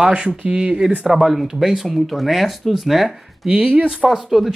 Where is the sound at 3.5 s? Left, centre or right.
Right.